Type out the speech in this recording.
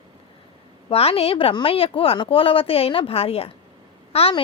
వాణి బ్రహ్మయ్యకు అనుకూలవతి అయిన భార్య. ఆమె.